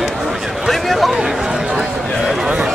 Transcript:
Leave me alone.